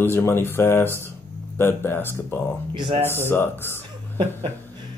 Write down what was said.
Lose your money fast? Bet basketball. Exactly. It sucks.